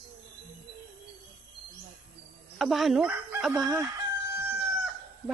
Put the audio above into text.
Abaha, no? Abaha.